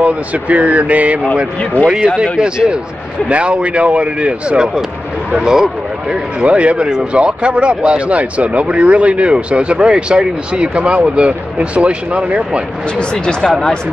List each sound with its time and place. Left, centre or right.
0.0 s speech: right
1.6 s speech: left
2.3 s speech: centre
6.4 s speech: right
13.1 s speech: centre